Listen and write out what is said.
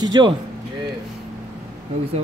시죠? 예. 여기서.